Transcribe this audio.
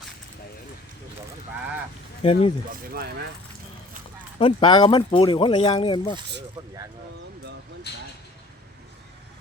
ไป ต้นดอกมันป่า แม่นนี่สิ ดอกน้อยไหม มันปลากับมันปูนี่คนละอย่างนี่เห็นบ่ เออคนอย่าง หอมดอกมันป่า